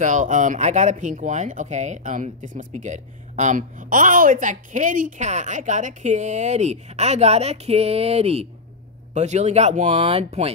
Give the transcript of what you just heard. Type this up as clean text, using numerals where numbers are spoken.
So, I got a pink one. Okay, this must be good. Oh, it's a kitty cat. I got a kitty. I got a kitty. But you only got 1 point.